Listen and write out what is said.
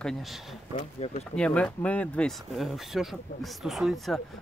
Звісно. Так? Якось Ні, ми дивись, все, що стосується.